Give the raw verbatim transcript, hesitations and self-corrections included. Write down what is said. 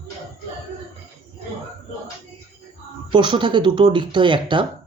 প্রশ্ন থাকে দুটো, লিখতে হয় একটা।